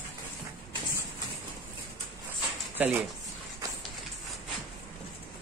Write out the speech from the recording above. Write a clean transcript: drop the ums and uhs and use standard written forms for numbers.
चलिए।